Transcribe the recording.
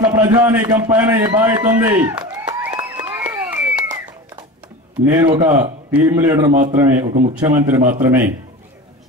ప్రజానీకం పైన ఈ బాధ్యత ఉంది. నేను ఒక టీం లీడర్ మాత్రమే, ఒక ముఖ్యమంత్రి మాత్రమే.